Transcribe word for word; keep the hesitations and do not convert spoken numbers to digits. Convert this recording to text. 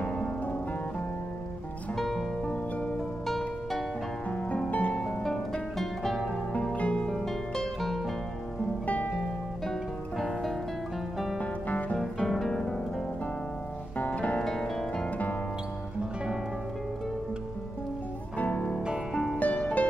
(no speech)